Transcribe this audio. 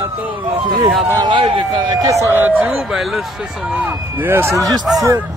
Tantôt, là, je te regardais en live, j'ai fait: OK, ils sont rendus où? Ben là, je sais sont où. Yeah, c'est juste ça.